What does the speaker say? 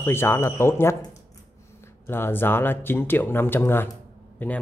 Với giá là tốt nhất là giá là 9.500.000. Bên em.